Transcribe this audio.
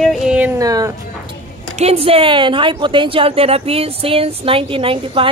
Here in Kinsen High Potential Therapy since 1995.